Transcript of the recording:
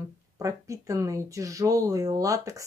пропитанные, тяжелые, латекс.